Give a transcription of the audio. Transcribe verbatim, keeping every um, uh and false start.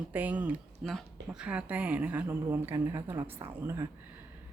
เต็งเนาะมะค่าแต้นะคะ รวมๆกันนะคะสำหรับเสานะคะ